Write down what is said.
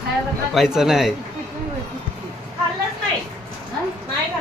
पाहायचं नाही. खाल्लंच नाही. नाही.